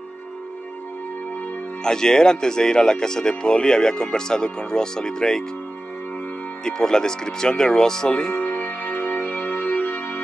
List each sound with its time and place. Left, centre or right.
1.8 s speech: centre
6.6 s speech: centre
8.4 s music: left